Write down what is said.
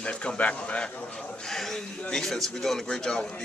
They've come back to back. Defense, we're doing a great job with